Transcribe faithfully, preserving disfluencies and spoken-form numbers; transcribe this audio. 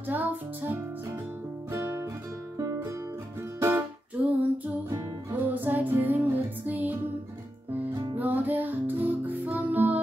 Auf Takt. Du und du, wo seid ihr hingetrieben? Nur der Druck von